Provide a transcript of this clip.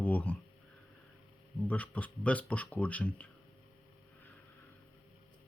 Нового. Без пошкоджень.